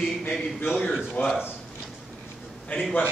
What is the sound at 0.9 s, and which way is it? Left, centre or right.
Speech, left.